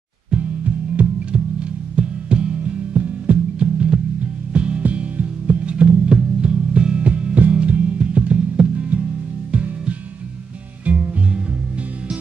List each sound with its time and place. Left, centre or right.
1.0 s music: right
1.3 s music: right
5.7 s music: right